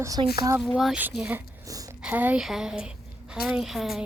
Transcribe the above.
Piosenka właśnie. Hej, hej, hej, hej.